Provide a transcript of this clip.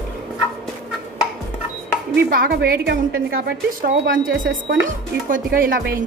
ఇవి బాగా వేడిగా ఉంటుంది కాబట్టి స్టవ్ బంద్ చేసేసుకొని ఇవి కొద్దిగా ఇలా వేయించు.